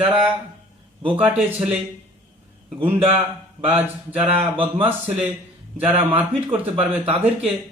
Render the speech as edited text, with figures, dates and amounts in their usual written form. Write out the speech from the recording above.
যারা বোকাটে ছেলে, গুন্ডা বা যারা বদমাশ ছেলে, যারা মারপিট করতে পারবে তাদেরকে।